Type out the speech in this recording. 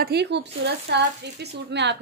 बहुत ही खूबसूरत सा 3 पीस सूट मैं आपके।